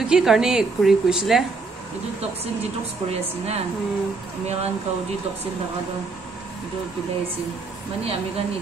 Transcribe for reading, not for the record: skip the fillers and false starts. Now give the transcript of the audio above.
Ki karne kuri koisile? Etu toxin detox kuri ase na. Ami khan gao te toxin thaka toh etu pilai ase. Mane ami khan.